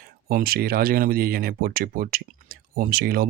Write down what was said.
ஓம் ஸ்ரீ ராஜகணபதி ஐயனே போற்றி போற்றி. ஓம் ஸ்ரீ.